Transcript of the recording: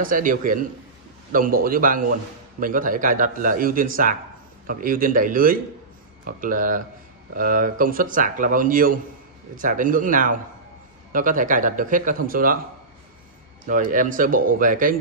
Nó sẽ điều khiển đồng bộ giữa ba nguồn. Mình có thể cài đặt là ưu tiên sạc, hoặc ưu tiên đẩy lưới, hoặc là công suất sạc là bao nhiêu, sạc đến ngưỡng nào. Nó có thể cài đặt được hết các thông số đó. Rồi em sơ bộ về cái.